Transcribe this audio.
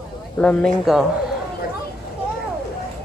Flamingo.